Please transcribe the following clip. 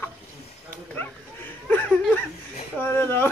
अरे राम।